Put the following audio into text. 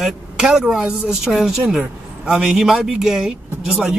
Categorizes as transgender. I mean, he might be gay, just like you.